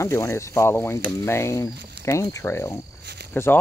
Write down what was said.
I'm doing is following the main game trail, because all